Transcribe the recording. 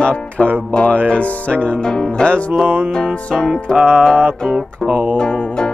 The cowboy is singing his lonesome cattle call.